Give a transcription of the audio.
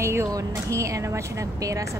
Ngayon, naghingi na naman siya ng pera sa